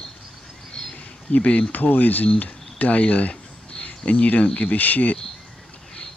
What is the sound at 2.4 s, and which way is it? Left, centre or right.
Speech, left.